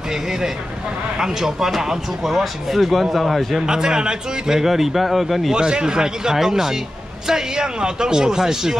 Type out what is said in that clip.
彼个红石斑啊，红猪过我先。士官长海鲜拍卖，每个礼拜二跟礼拜四在台南这一样哦，东西我是希望。